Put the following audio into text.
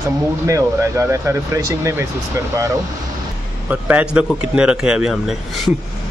ऐसा मूड नहीं हो रहा है ज़्यादा, ऐसा रिफ्रेशिंग नहीं महसूस कर पा रहा हूँ। और पैच देखो कितने रखे हैं अभी हमने।